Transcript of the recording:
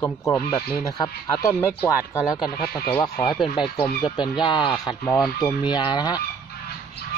กลมๆแบบนี้นะครับเอาต้นไม้กวาดก็แล้วกันนะครับแต่ว่าขอให้เป็นใบกลมจะเป็นหญ้าขัดมอนตัวเมียนะฮะ